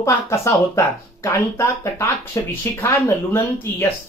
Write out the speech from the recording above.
पहा कसा होता. कांता कटाक्ष विशिखा न लुणंती.